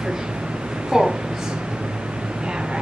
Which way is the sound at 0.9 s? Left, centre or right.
Centre.